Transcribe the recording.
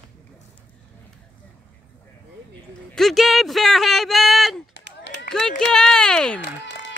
Good game, Fairhaven! Good game!